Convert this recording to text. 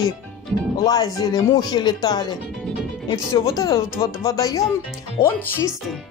лазили, мухи летали. И все. Вот этот вот водоем, он чистый.